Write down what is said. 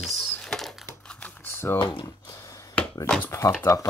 So we'll just pop that